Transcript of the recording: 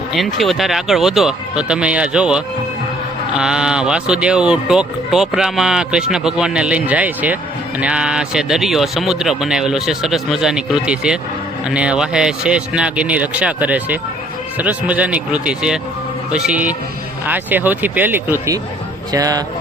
એનાથી વધારે આગળ વધો તો તમે અહીંયા જુઓ, આ વાસુદેવ ટોપરામાં કૃષ્ણ ભગવાનને લઈને જાય છે અને આ છે દરિયો, સમુદ્ર બનાવેલો છે. સરસ મજાની કૃતિ છે અને વાહે શેષનાગ એની રક્ષા કરે છે. સરસ મજાની કૃતિ છે. પછી આ છે સૌથી પહેલી કૃતિ જ્યાં.